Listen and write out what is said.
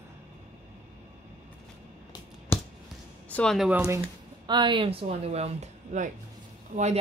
So underwhelming. I am so underwhelmed. Like, why did